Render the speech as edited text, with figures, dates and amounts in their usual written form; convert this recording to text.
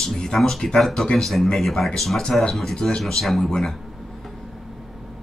Necesitamos quitar tokens de en medio para que su marcha de las multitudes no sea muy buena.